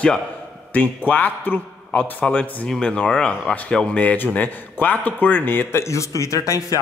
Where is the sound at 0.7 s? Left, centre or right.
Left.